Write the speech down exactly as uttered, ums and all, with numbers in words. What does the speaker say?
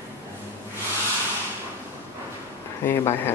Hay bài.